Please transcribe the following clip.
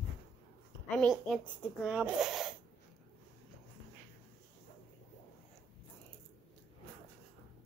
I mean Instagram.